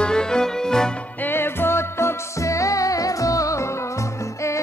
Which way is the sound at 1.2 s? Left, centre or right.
Left.